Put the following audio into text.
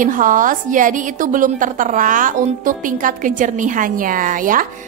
Host, jadi itu belum tertera untuk tingkat kejernihannya ya.